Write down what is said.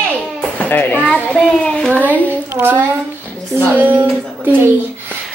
Alrighty. 1, 2, 3.